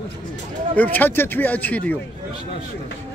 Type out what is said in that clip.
بشحال تتبيع هادشي اليوم؟